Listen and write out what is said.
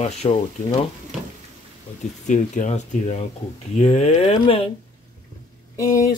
Mash out, yuh know. But it still can still and cook. Yeah, man.